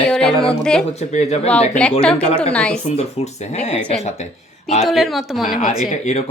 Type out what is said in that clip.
কালারের মধ্যে হচ্ছে পেয়ে যাবেন। দেখেন গোল্ডেন কালারটা কত সুন্দর ফুটছে, হ্যাঁ, এটার সাথে পিতলের মতো মনে হচ্ছে। আর এটা এরকম।